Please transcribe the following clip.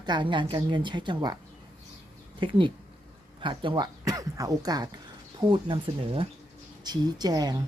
การงานการเงินใช้จังหวะ เทคนิค หาจังหวะ หาโอกาสพูดนำเสนอ ชี้แจง